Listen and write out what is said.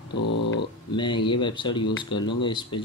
तो मैं ये वेबसाइट यूज़ कर लूँगा। इस पर।